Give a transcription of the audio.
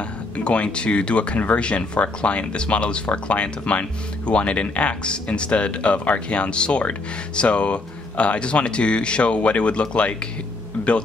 Going to do a conversion for a client. This model is for a client of mine who wanted an axe instead of Archaon's sword. So I just wanted to show what it would look like built.